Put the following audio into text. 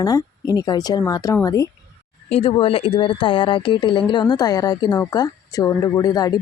ഇനി കഴിച്ചാൽ മാത്രം മതി. ഇതുപോലെ ഇതുവരെ തയ്യാറാക്കിയിട്ടില്ലെങ്കിൽ ഒന്ന് തയ്യാറാക്കി നോക്കുക. ചോറിന്റെ കൂടി ഇത്.